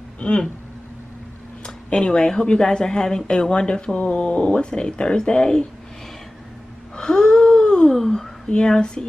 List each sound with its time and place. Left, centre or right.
0.2 s a woman's voice: left
1.9 s a woman's voice: left
7.0 s gasp: left
8.5 s a woman's voice: left